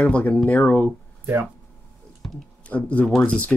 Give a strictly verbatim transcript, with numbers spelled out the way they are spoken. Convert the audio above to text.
Of like a narrow, Yeah. uh, the words escape.